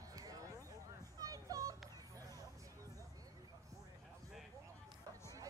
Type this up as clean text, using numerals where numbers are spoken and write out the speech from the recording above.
I told.